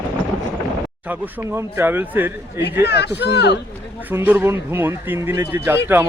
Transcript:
সাগর সঙ্গম ট্রাভেলসের এই যে এত সুন্দর সুন্দরবন ভ্রমণ, 3 দিনের যে যাত্রা।